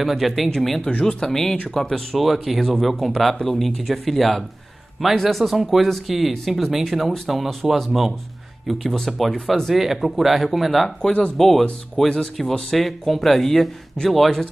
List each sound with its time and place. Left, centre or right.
0.0 s speech: centre
1.0 s speech: centre
2.1 s speech: centre
11.0 s speech: left
11.3 s speech: centre